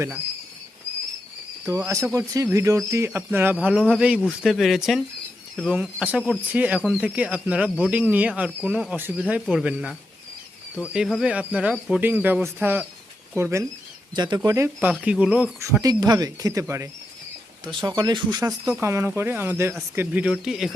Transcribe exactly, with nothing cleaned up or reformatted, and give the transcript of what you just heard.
না। তো আশা করছি ভিডিওটি আপনারা ভালোভাবেই বুঝতে পেরেছেন এবং আশা করছি এখন থেকে আপনারা বোর্ডিং নিয়ে আর কোনো অসুবিধায় পড়বেন না। তো এইভাবে আপনারা বোর্ডিং ব্যবস্থা করবেন যাতে করে পাখিগুলো সঠিকভাবে খেতে পারে। তো সকলে সুস্বাস্থ্য কামনা করে আমাদের আজকের ভিডিওটি এখানে।